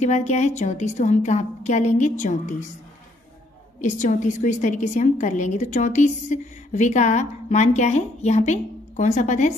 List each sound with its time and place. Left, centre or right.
0.0 s a woman's voice: left
3.8 s a woman's voice: left